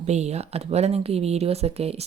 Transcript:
ചെയ്യുക. അതുപോലെ നിങ്ങൾക്ക് ഈ വീഡിയോസൊക്കെ